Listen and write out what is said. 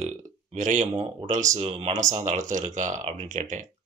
விரயமோ உடல் மனசார்ந்த அழுத்தம் இருக்கா அப்படின்னு கேட்டேன்.